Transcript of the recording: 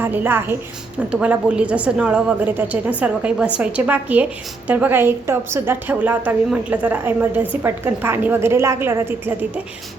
झालेलं आहे. आणि तुम्हाला बोलली जसं नळं वगैरे त्याचे ना सर्व काही बसवायचे बाकी आहे. तर बघा, एक टबसुद्धा ठेवला होता मी, म्हटलं जरा एमर्जन्सी पटकन पाणी वगैरे लागलं ना तिथल्या तिथे.